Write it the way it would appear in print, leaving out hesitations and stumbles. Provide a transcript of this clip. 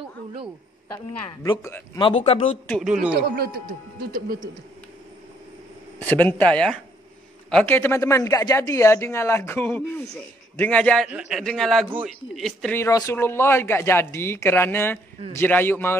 Dulu. Tak dengar. Mau buka Bluetooth dulu. Tutup Bluetooth tu. Tutup Bluetooth tu. Sebentar ya. Okey teman-teman, gak jadi ya dengan lagu Isteri Rasulullah gak jadi kerana Jirayut mau.